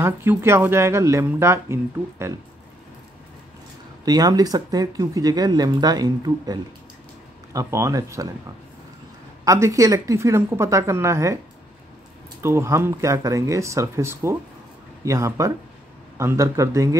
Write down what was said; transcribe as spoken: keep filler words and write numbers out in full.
यहाँ क्यू क्या हो जाएगा? Lambda into L. तो यहाँ हम लिख सकते हैं क्यू की जगह lambda into L upon epsilon naught. अब देखिए, इलेक्ट्रिक फील्ड हमको पता करना है, तो हम क्या करेंगे? सरफेस को यहाँ पर अंदर कर देंगे।